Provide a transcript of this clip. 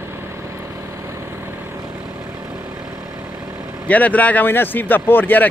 Gyere, drágám, hogy ne szívd a port, gyere.